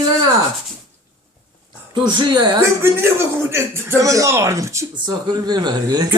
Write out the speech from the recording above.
Yenə. Turşu ye ya. Mən nə vardım ki? Sokuru bilmədim.